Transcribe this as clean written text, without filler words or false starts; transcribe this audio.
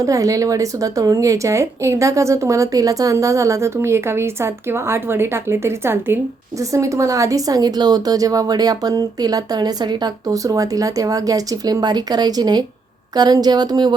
राहिलेले वडेसुद्धा तळून घ्यायचे आहेत. एकदा का जर तुम्हाला तेलाचा अंदाज आला तर तुम्ही एका वेळी 7 किंवा 8 वडे टाकले तरी चालतील. जसं मी तुम्हाला आधीच सांगितलं होतं, जेव्हा वडे आपण तेलात तळण्यासाठी टाकतो सुरुवातीला तेव्हा गॅसची फ्लेम बारीक करायची नाही, कारण जेव्हा तुम्ही